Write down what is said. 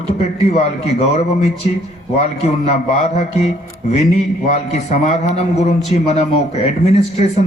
గుర్తుపెట్టి వాళ్ళకి గౌరవం ఇచ్చి, వాళ్ళకి ఉన్న బాధకి విని వాళ్ళకి సమాధానం గురించి మనము ఒక అడ్మినిస్ట్రేషన్.